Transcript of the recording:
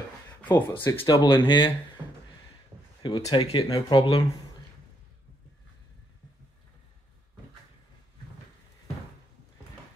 4'6" double in here. It will take it, no problem.